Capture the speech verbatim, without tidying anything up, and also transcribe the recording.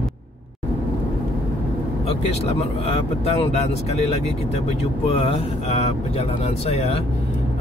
Okey, selamat uh, petang dan sekali lagi kita berjumpa uh, perjalanan saya.